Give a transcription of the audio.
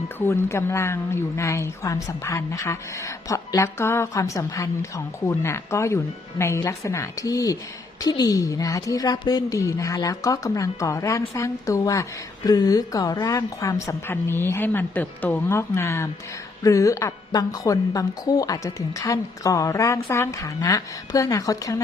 คุณกำลังอยู่ในความสัมพันธ์นะคะเพราะแล้วก็ความสัมพันธ์ของคุณน่ะก็อยู่ในลักษณะที่ดีนะคะที่ราบรื่นดีนะคะแล้วก็กำลังก่อร่างสร้างตัว หรือก่อร่างความสัมพันธ์นี้ให้มันเติบโตงอกงาม หรือบางคนบางคู่อาจจะถึงขั้นก่อร่างสร้างฐานะ เพื่ออนาคตข้างหน้า